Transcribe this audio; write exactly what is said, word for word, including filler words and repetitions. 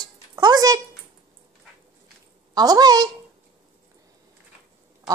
Close it. All the way.